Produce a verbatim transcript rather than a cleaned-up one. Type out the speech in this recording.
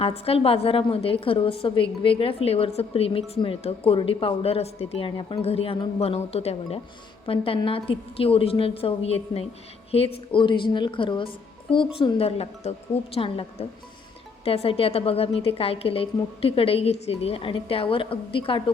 आजकाल बाजारामध्ये खरवसचं वेगवेगळ्या फ्लेवरचं प्रीमिक्स मिळतं, कोरडी पावडर असते ती आणि आपण घरी आणून बनवतो त्या वड्या, पण त्यांना तितकी ओरिजिनल चव येत नाही. हेच ओरिजिनल खरवस खूप सुंदर लागतं, खूप छान लागतं. त्यासाठी आता बघा मी ते काय केलं, एक मोठी कढई घेतलेली आहे आणि त्यावर अगदी काटो.